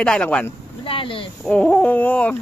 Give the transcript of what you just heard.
ได้รางวัล ไม่ได้เลย โอ้โห